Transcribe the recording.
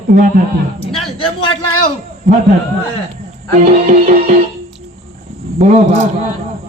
વાત સાચી. એના લીધે હું આટલા આવ્યો. વાત સાચી. બોલો બા.